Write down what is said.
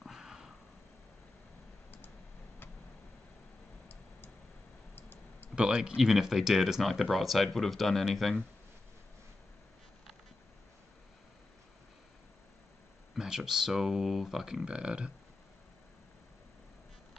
But like, even if they did, it's not like the broadside would have done anything. Matchup's so fucking bad.